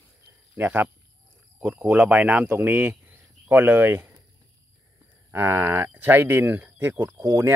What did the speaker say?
เนี่ยครับ ขุดคูระบายน้ำตรงนี้ ก็เลย ใช้ดินที่ขุดคูเนี่ย